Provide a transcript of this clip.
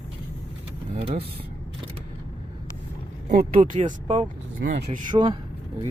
Зараз. Отут я спав, значить що?